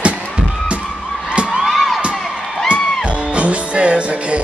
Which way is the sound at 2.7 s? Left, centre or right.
Right.